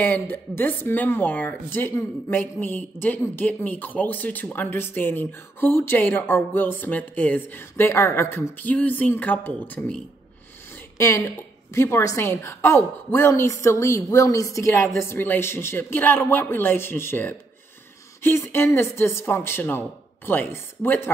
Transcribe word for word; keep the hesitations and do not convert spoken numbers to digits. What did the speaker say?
And this memoir didn't make me, didn't get me closer to understanding who Jada or Will Smith is. They are a confusing couple to me. And people are saying, oh, Will needs to leave. Will needs to get out of this relationship. Get out of what relationship? He's in this dysfunctional place with her.